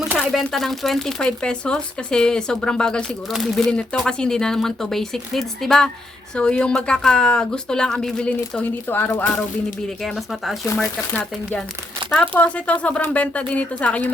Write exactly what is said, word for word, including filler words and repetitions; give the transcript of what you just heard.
Mo siyang ibenta ng twenty-five pesos kasi sobrang bagal siguro ang bibili nito kasi hindi na naman to basic needs, diba? So, yung magkakagusto lang ang bibili nito, hindi to araw-araw binibili. Kaya mas mataas yung markup natin dyan. Tapos, ito, sobrang benta din ito sa akin. Yung